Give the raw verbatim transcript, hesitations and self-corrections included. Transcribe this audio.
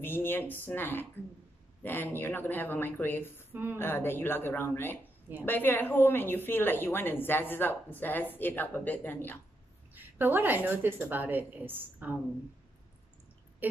Convenient snack, Mm. then you're not gonna have a microwave Mm. uh, that you lug around, right? Yeah. But if you're at home and you feel like you want to zazz it up, zazz it up a bit, then yeah. But what I noticed about it is, um,